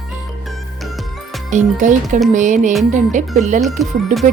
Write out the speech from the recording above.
ఇంకా ఇక్కడ మెయిన్ ఏంటంటే పిల్లలకి ఫుడ్.